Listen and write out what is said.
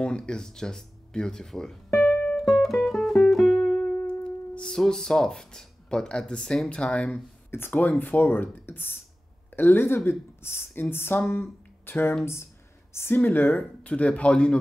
Is just beautiful. So soft, but at the same time, it's going forward. It's a little bit, in some terms, similar to the Paulino